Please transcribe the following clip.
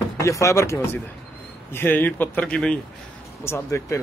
ये फाइबर की मस्जिद है, ये ईंट पत्थर की नहीं है। बस आप देखते।